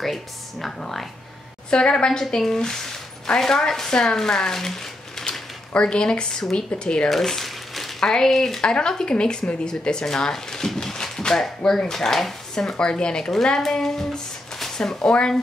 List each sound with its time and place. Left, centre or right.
0.0 s speech: centre
1.7 s a woman's voice: left
5.8 s a woman's voice: left
7.1 s crumpling: centre
8.0 s speech: centre
8.5 s a woman's voice: left
11.1 s a sound: centre
11.6 s speech: centre
12.5 s a woman's voice: centre